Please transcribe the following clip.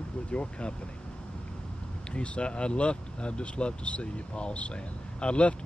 with your company. He said, I'd just love to see you, Paul saying. I'd love to